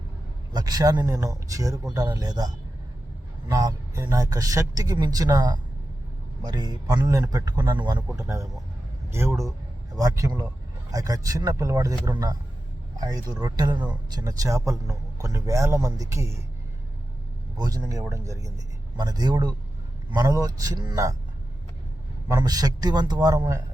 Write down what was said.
లక్ష్యాన్ని నేను చేరుకుంటానా లేదా, నా యొక్క శక్తికి మించిన మరి పనులు నేను పెట్టుకున్నాను నువ్వు అనుకుంటున్నావేమో. దేవుడు వాక్యంలో ఆ యొక్క చిన్న పిల్లవాడి దగ్గర ఉన్న 5 రొట్టెలను, చిన్న చేపలను కొన్ని వేల మందికి భోజనంగా ఇవ్వడం జరిగింది. మన దేవుడు మనలో చిన్న, మనము శక్తివంత వారమే.